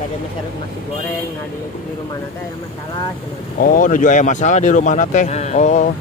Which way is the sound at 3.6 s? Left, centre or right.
Left.